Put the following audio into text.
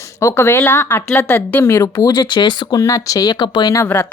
ఒకవేళ అట్ల తద్ది మీరు పూజ చేసుకున్నా చేయకపోయినా వ్రతం.